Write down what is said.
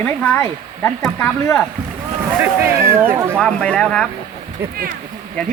ไม่พาย ดันจับกาบเรือ โอ้โหคว่ำไปแล้วครับ อย่างที่